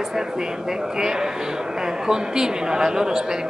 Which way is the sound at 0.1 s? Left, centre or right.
Centre.